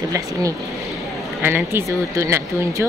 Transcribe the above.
Sebelah sini. Nanti Zu tu nak tunjuk.